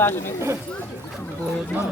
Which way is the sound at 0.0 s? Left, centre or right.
Left.